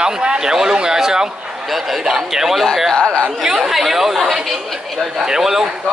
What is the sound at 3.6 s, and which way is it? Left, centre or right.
A man's voice, centre.